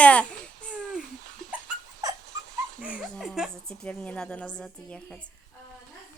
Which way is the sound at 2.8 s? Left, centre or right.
Centre.